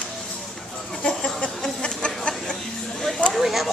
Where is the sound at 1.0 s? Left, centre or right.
Centre.